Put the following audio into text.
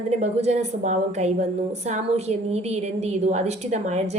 ബഹുജന സ്വഭാവം കൈവന്നു. സാമൂഹ്യ നീതിയിൽ എന്ത് ചെയ്തു? അധിഷ്ഠിതമായ.